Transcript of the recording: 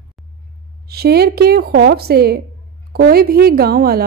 शेर के खौफ से कोई भी गांव वाला।